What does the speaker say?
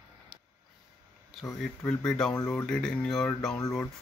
So it will be downloaded in your download.